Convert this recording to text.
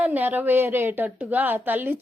నెరవేరేటట్టుగా ఆ తల్లి.